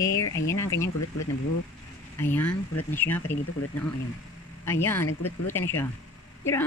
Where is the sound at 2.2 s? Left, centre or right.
Centre.